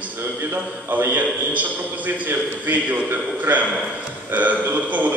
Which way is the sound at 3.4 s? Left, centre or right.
Right.